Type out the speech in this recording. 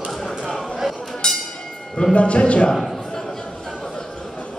Runda trzecia.